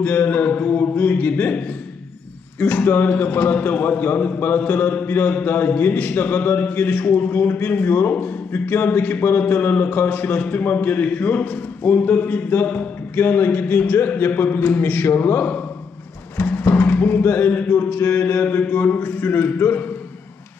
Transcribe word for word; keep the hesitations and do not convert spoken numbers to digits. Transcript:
D'lerde olduğu gibi üç tane de balata var. Yalnız balatalar biraz daha geniş, ne kadar geniş olduğunu bilmiyorum. Dükkandaki balatalarla karşılaştırmam gerekiyor. Onu da bizzat dükkana gidince yapabilirim inşallah. Bunu da elli dört C'lerde görmüşsünüzdür.